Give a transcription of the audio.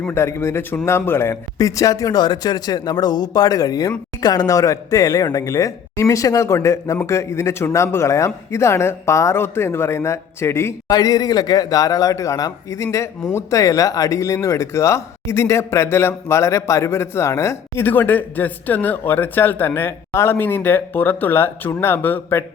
ബുദ്ധിമുട്ടായിരിക്കും ഇതിന്റെ ചുണ്ണാമ്പ് കളയാൻ. പിച്ചാത്തി കൊണ്ട് ഒരച്ചൊരച്ച് നമ്മുടെ ഊപ്പാട് കഴിയും. ഈ കാണുന്ന ഒരൊറ്റ ഇലയുണ്ടെങ്കിൽ നിമിഷങ്ങൾ കൊണ്ട് നമുക്ക് ഇതിന്റെ ചുണ്ണാമ്പ് കളയാം. ഇതാണ് പാറോത്ത് എന്ന് പറയുന്ന ചെടി. വഴിയരികിലൊക്കെ ധാരാളമായിട്ട് കാണാം. ഇതിന്റെ മൂത്ത ഇല അടിയിൽ നിന്നും എടുക്കുക. ഇതിന്റെ പ്രതലം വളരെ പരുപരുത്തതാണ്. ഇതുകൊണ്ട് ജസ്റ്റ് ഒന്ന് ഒരച്ചാൽ തന്നെ വാളമീനിന്റെ പുറത്തുള്ള ചുണ്ണാമ്പ്.